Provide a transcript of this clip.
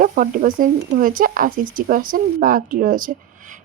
40% হয়েছে আর 60% বাকি রয়েছে।